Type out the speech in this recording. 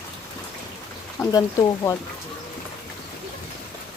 Hanggang tuhod.